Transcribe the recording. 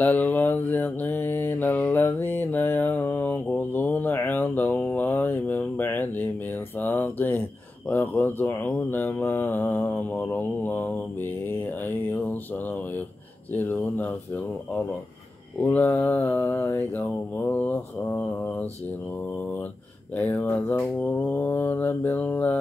الفاسقين الذين ينقضون عهد الله من بعد ميثاقه ويقطعون ما أمر الله به أن يوصل ويفسدون في الأرض أولئك هم الخاسرون. كيف تكفرون بالله.